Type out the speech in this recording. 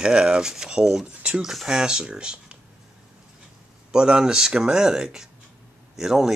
Have hold two capacitors, but on the schematic it only